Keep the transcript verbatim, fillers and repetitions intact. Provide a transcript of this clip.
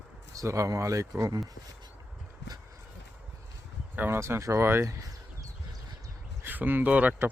আসসালামু আলাইকুম, কেমন আছেন সবাই? সুন্দর একটা।